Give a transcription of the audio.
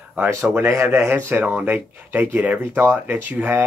All right, so when they have that headset on, they get every thought that you have.